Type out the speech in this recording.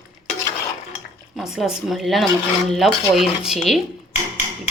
மசாலா ஸ்மெல்லாம் நமக்கு நல்லா போயிடுச்சு.